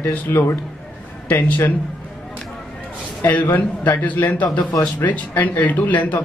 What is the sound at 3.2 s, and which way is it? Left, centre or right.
A man's voice, left.